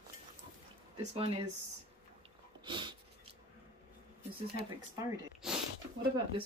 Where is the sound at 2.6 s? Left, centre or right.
Centre.